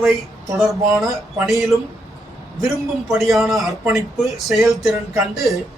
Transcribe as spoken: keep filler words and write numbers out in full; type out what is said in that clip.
தொடர்பான பணியிலும் விரும்பும்படியான அர்ப்பணிப்பு, செயல்திறன் கண்டு.